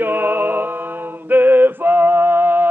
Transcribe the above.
De.